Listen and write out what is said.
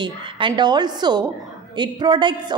And also it protects.